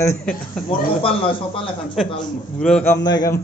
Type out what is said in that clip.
মোৰ কপাল নহয়, চোতাল এখন, চোতাল মোৰ। বুঢ়াৰ কাম নাই কাম।